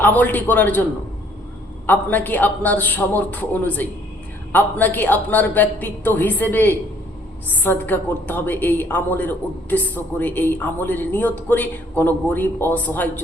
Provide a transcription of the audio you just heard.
আমলটি করার জন্য আপনাকে আপনার সামর্থ্য অনুযায়ী, আপনাকে আপনার ব্যক্তিত্ব হিসেবে সাদকা করতে হবে। এই আমলের উদ্দেশ্য করে, এই আমলের নিয়ত করে কোনো গরিব অসহায়।